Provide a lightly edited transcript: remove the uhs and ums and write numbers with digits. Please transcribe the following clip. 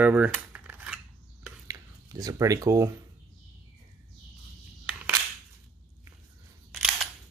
These are pretty cool.